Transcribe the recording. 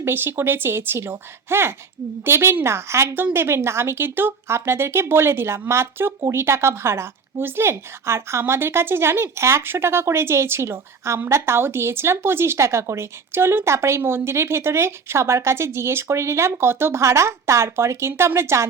বেশি করে চেয়েছিল। হ্যাঁ, দেবেন না, একদম দেবেন না, আমি কিন্তু আপনাদেরকে বলে দিলাম, মাত্র 20 টাকা ভাড়া, বুঝলেন? আর আমাদের কাছে জানেন 100 টাকা করে চেয়েছিল, আমরা তাও দিয়েছিলাম 25 টাকা করে। চলুন তারপরে এই মন্দিরের ভেতরে সবার কাছে জিজ্ঞেস করে নিলাম কত ভাড়া, তারপরে কিন্তু আমরা জান।